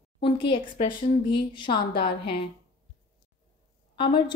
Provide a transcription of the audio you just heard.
उनकी एक्सप्रेशन भी शानदार हैं। अमर।